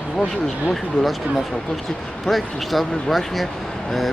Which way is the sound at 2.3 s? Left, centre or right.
Centre.